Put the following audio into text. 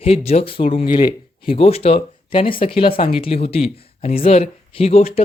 हे जग सोडून गेले. ही गोष्ट त्याने सखीला सांगितली होती आणि जर ही गोष्ट